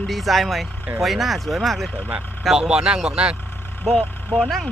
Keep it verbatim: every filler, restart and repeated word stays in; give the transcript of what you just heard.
ดีไซน์ใหม่ เออ ไฟหน้าสวยมากเลย สวยมาก ครับผม เบาะเบาะนั่งเบาะนั่ง เบาะเบาะนั่ง